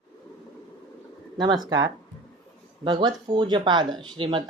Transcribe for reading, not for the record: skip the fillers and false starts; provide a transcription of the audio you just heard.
नमस्कार. भगवत पूज्यपाद श्रीमद.